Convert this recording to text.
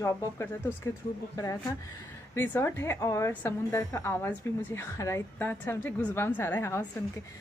Job वॉब करता है तो उसके थ्रू बुक कराया था। रिजॉर्ट है और समुंदर का आवाज़ भी मुझे आ रहा है, इतना अच्छा, मुझे गूज़बम्प्स आ रहा है आवाज़ सुन के।